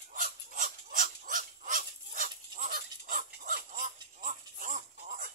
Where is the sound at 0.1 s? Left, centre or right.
Right.